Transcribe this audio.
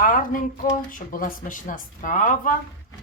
Гарненько, щоб була смачна страва.